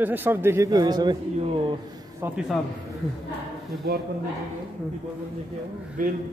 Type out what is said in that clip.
सब देखेको हो यो सबै। यो सती साल, यो बर्पनदेखि बेल।